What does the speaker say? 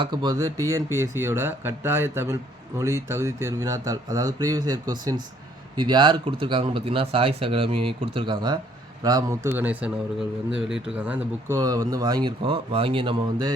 பார்க்கும்போது டிஎன்பிஎஸ்சியோட கட்டாய தமிழ் மொழி தகுதி தேர்வு வினாத்தாள், அதாவது previous year questions. இது யார் கொடுத்துருக்காங்கன்னு பார்த்தீங்கன்னா சாய்ஸ் அகாடமி கொடுத்துருக்காங்க. ரா முத்துகணேசன் அவர்கள் வந்து வெளியிட்டிருக்காங்க. இந்த புக்கை வந்து வாங்கியிருக்கோம். வாங்கி நம்ம வந்து